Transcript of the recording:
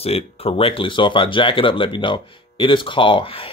It correctly. So if I jack it up, let me know. It is called.